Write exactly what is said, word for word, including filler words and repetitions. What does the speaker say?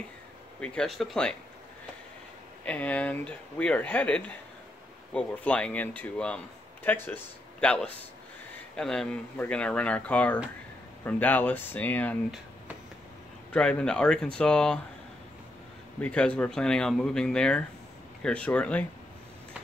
We catch the plane, and we are headed, well, we're flying into um, Texas, Dallas, and then we're gonna rent our car from Dallas and drive into Arkansas because we're planning on moving there here shortly.